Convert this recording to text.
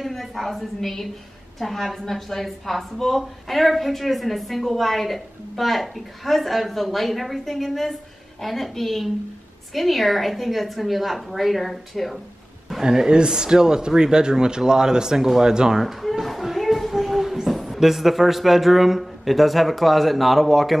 In this house is made to have as much light as possible. I never pictured this in a single wide, but because of the light and everything in this and it being skinnier, I think that's going to be a lot brighter too. And it is still a 3-bedroom, which a lot of the single wides aren't. Fireplace. This is the first bedroom. It does have a closet, not a walk-in.